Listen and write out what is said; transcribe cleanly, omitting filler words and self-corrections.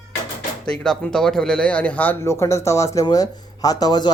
तर इकडं आपण तवा ठेवलेला आहे आणि हा लोखंडाचा तवा असल्यामुळे हा तवा जो